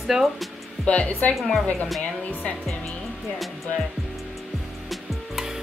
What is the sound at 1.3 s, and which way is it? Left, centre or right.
Speech, centre.